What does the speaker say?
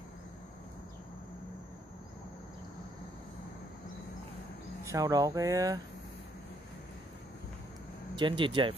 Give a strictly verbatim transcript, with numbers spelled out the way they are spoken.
Sau đó cái chiến dịch giải.